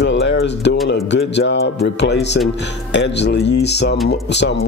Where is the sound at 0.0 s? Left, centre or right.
Left.